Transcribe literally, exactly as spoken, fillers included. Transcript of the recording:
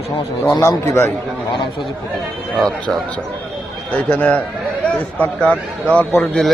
সমস্যা। তোমার নাম কি ভাই? আমার নাম সজীব ফকির। আচ্ছা আচ্ছা, এইখানে স্মার্ট কার্ড দেওয়ার পরে যে।